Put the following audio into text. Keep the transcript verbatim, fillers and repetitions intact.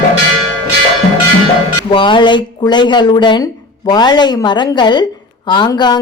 வாழை குலைகளுடன் வாழை மரங்கள் ஆங்காங்கே.